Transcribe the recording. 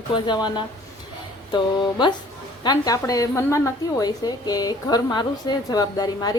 મૂકવા જવાના. તો બસ, કારણ કે આપણે મનમાં નક્કી હોય છે કે ઘર મારું છે, જવાબદારી મારી.